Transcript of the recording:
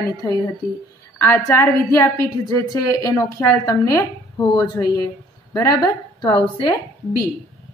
થઈ હતી. આ ચાર વિદ્યાપીઠ જે છે એનો ખ્યાલ તમને હોવો જોઈએ, બરાબર? તો આવશે બી.